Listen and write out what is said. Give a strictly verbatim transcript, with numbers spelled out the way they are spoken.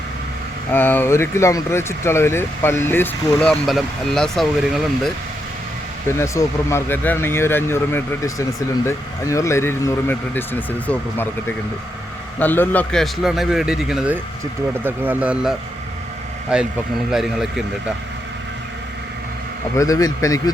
ആ, ഒരു കിലോമീറ്റർ ചുറ്റളവിൽ പള്ളി, സ്കൂള്, അമ്പലം എല്ലാ സൗകര്യങ്ങളുണ്ട്. പിന്നെ സൂപ്പർ മാർക്കറ്റ് ആണെങ്കിൽ ഒരു അഞ്ഞൂറ് മീറ്റർ ഡിസ്റ്റൻസിലുണ്ട്. അഞ്ഞൂറല്ല, ഒരു ഇരുന്നൂറ് മീറ്റർ ഡിസ്റ്റൻസിൽ സൂപ്പർ മാർക്കറ്റൊക്കെ ഉണ്ട്. നല്ലൊരു ലൊക്കേഷനിലാണ് വീട് ഇരിക്കുന്നത്. ചുറ്റുവട്ടത്തൊക്കെ നല്ല നല്ല അയൽപ്പക്കങ്ങളും കാര്യങ്ങളൊക്കെ ഉണ്ട് കേട്ടോ. അപ്പോൾ ഇത് വിൽപ്പനയ്ക്ക്.